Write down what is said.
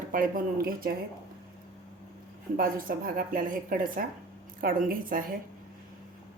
पाळे बनवून घ्यायचे आहेत. बाजूचा भाग आपल्याला हे कडेचा काढून घ्यायचा आहे.